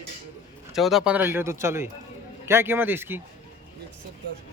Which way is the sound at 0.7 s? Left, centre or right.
Centre.